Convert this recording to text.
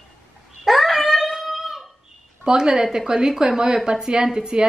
Pogledajte koliko je mojoj pacijentici.